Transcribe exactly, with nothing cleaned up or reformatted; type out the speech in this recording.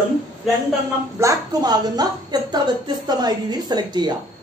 രണ്ടെണ്ണം ബ്ലാക്കുമാകുന്ന എത്ര വ്യത്യസ്തമായ രീതിയിൽ സെലക്ട് ചെയ്യാം?